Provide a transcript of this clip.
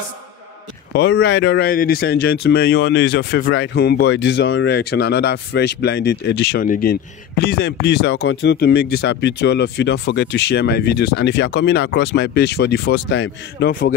Alright, ladies and gentlemen, you all know is your favorite homeboy, Dizon Rex, on another fresh blinded edition again. Please and please, I'll continue to make this appeal to all of you. Don't forget to share my videos, and if you are coming across my page for the first time, don't forget.